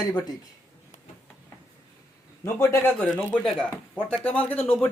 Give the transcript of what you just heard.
Batik 90 টাকা করে, 90 টাকা প্রত্যেকটা মাল কিন্তু 90।